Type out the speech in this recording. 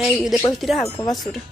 E depois tira a água com a vassoura.